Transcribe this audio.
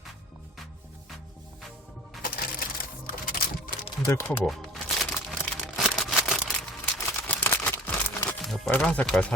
핸들 커버, 이거 빨간 색깔.